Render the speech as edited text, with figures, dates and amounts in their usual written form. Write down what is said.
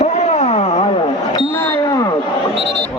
নায়ক।